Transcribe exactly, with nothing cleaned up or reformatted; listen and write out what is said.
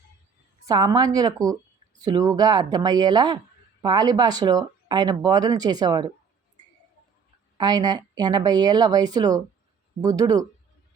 సామాన్యులకు సులువుగా అర్థమయ్యేలా పాలి భాషలో ఆయన బోధనలు చేసేవాడు. ఆయన ఎనభై ఏళ్ళ వయసులో బుద్ధుడు.